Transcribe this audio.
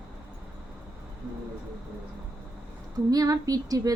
তুমি আমার পিঠ টিপে।